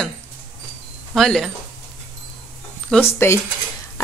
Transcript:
Olha, gostei.